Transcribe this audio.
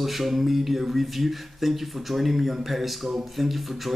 Social media review. Thank you for joining me on Periscope. Thank you for joining.